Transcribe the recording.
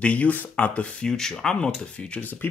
The youth are the future. I'm not the future. It's the people.